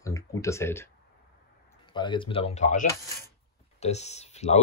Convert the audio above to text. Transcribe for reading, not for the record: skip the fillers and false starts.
Und gut, das hält. Weiter geht's mit der Montage des